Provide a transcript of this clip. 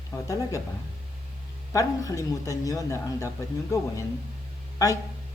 O talaga ba? Parang nakalimutan nyo na ang dapat nyo gawin ay